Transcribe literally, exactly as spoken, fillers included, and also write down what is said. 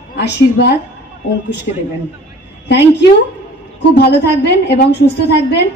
আশীর্বাদ অঙ্কুশকে দেবেন। Thank you, খুব ভালো থাকবেন এবং সুস্থ থাকবেন।